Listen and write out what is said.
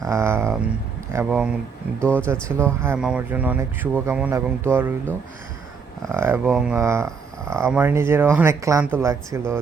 এবং দোয়া চাচ্ছিল, হ্যাঁ মামার জন্য অনেক শুভকামনা এবং দোয়া রইল। এবং আমার নিজেরও অনেক ক্লান্ত লাগছিল।